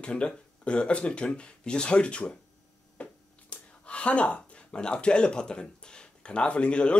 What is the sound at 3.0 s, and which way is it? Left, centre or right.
Finger snapping, left.